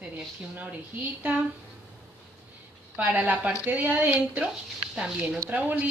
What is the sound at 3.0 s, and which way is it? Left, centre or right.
A woman's voice, centre.